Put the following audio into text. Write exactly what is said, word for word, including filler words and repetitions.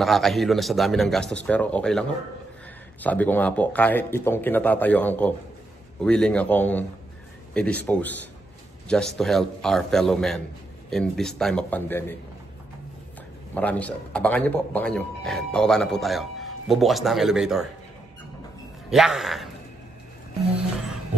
Nakakahilo na sa dami ng gastos pero okay lang ho. Sabi ko nga po, kahit itong kinatatayuan ko, willing akong i-dispose just to help our fellow men in this time of pandemic. Maraming sa... Abangan nyo po, abangan nyo. Ayan, pababa na po tayo. Bubukas na ang elevator. Yan!